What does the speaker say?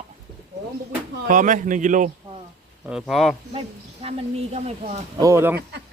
โอ้ พอไหม 1 กิโล พอ เออ พอ ไม่ ถ้ามันมีก็ไม่พอ โอ้ ต้อง